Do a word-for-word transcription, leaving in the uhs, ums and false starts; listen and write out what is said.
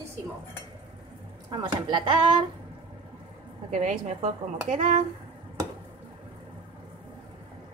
Vamos a emplatar para que veáis mejor cómo queda.